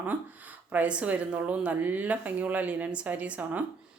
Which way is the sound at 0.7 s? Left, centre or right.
Centre.